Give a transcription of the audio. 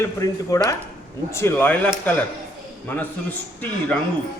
Print కూడా మంచి లాయిలాక్ colour, మన సృష్టి రంగు.